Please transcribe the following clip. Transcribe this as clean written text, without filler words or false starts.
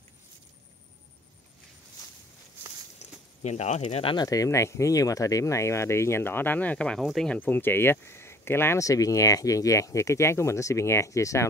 Nhện đỏ thì nó đánh ở thời điểm này. Nếu như mà thời điểm này mà bị nhện đỏ đánh, các bạn không tiến hành phun trị, cái lá nó sẽ bị ngà vàng vàng và cái trái của mình nó sẽ bị ngà. Về sau.